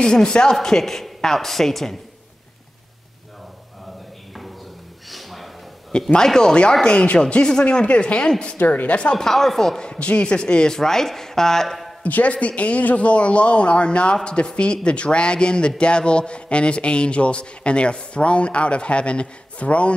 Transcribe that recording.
Himself kick out Satan? No, the angels and Michael. Michael, the archangel. Jesus doesn't even get his hands dirty. That's how powerful Jesus is, right? Just the angels alone are enough to defeat the dragon, the devil, and his angels, and they are thrown out of heaven, thrown